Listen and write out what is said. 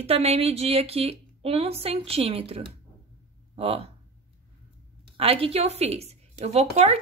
E também medi aqui 1 centímetro, ó. Aí, o que que eu fiz? Eu vou cortar.